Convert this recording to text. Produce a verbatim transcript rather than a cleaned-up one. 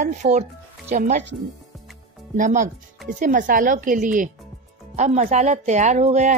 One fourth चम्मच नमक, इसे मसालों के लिए। अब मसाला तैयार हो गया।